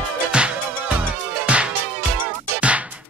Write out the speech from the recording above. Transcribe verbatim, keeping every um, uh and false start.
Bitch, never mind. Wait, I can.